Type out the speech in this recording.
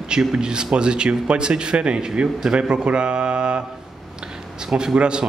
Tipo de dispositivo pode ser diferente, viu? Você vai procurar as configurações.